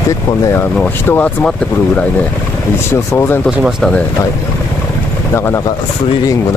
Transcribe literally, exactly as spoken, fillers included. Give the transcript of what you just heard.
結構ね、あの人が集まってくるぐらいね、一瞬騒然としましたね。はい。なかなかスリリングな。